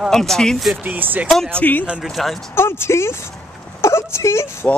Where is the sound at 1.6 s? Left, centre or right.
Left.